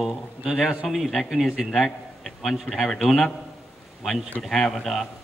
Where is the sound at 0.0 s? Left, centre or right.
Centre.